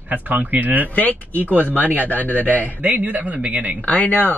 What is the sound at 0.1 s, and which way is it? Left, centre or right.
Speech, right.